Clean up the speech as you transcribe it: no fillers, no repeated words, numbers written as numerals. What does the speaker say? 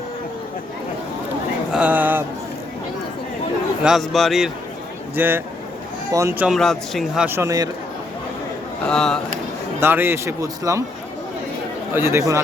রাজবাড়ির যে পঞ্চম রাজ সিংহাসনের দ্বারে এসে পৌঁছলাম। ওই যে দেখুন।